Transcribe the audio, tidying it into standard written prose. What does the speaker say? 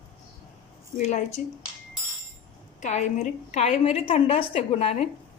विलायची, काळी मिरी. काळी मिरी थंड असते गुणाने.